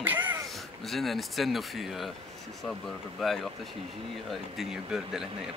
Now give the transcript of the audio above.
مازلنا نستنوا في سي صابر الرباعي وقتاش يجي. الدنيا باردة لهنايا.